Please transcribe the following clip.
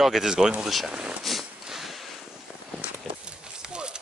I'll get this going. Hold this shot.